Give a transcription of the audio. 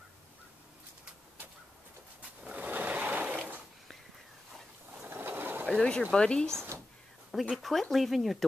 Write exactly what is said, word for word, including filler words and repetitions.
Are those your buddies? Will you quit leaving your door?